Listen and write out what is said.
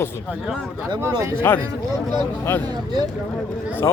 Olsun. Hadi. Hadi. Sağ.